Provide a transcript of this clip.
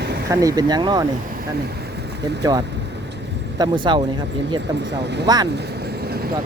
คันนี้เป็นหยังน้อนี่คันนี้เห็นจอด แตะมือเช้านี่ครับเห็นเฮ็ดแตะมือเช้าหมู่บ้าน จอด